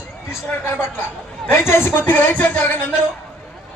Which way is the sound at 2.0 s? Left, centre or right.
Left.